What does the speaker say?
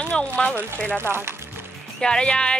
Han ahumado el pelo a tabaco. Y ahora ya